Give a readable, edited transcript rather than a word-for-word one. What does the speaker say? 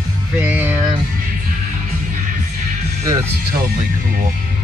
Fan. That's totally cool.